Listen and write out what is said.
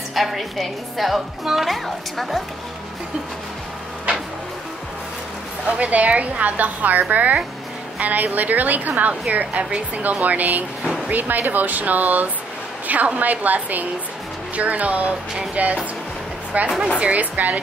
Everything. So come on out to my balcony. So over there you have the harbor, and I literally come out here every single morning, read my devotionals, count my blessings, journal, and just express my serious gratitude.